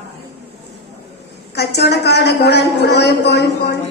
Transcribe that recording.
കച്ചവടക്കാരുടെ കൂടെ പോയപ്പോൾ.